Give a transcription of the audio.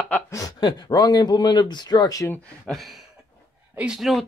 Wrong implement of destruction. I used to know what